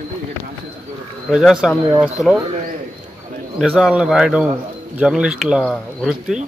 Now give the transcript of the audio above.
ప్రజాస్వామ్య వ్యవస్థలో నిజాలను రాయడం జర్నలిస్టుల వృత్తి.